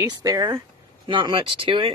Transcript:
Base there, not much to it.